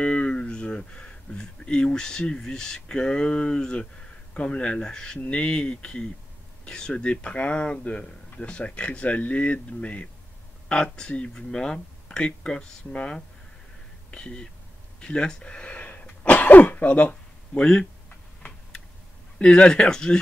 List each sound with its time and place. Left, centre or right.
0.0 s speech: left
15.0 s throat clearing: left
19.3 s speech: left